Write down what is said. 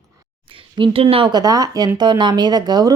వింటున్నావు కదా, ఎంతో నా మీద గౌరవం.